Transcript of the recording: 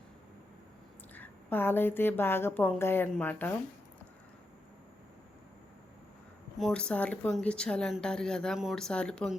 పాలైతే బాగా పొంగాయి అన్నమాట. 3 సార్లు పొంగించాలంటారు కదా, 3 సార్లు.